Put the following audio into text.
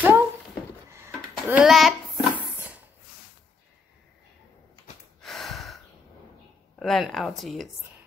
So let's learn how to use.